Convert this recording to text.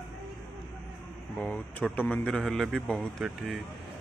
ବହୁତ ଛୋଟ ମନ୍ଦିର ହେଲେ ବି ବହୁତ ଏଠି।